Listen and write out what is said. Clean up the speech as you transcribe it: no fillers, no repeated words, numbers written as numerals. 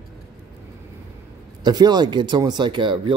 I feel like it's almost like a real